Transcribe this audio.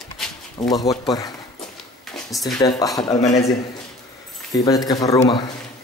الله أكبر. استهداف أحد المنازل في بلدة كفرومة.